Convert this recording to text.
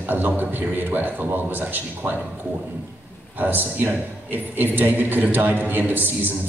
A longer period where Aethelwold was actually quite an important person. You know, if David could have died at the end of season